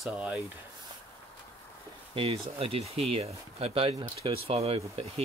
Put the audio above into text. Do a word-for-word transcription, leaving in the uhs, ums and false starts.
Side is I did here. I didn't have to go as far over, but here.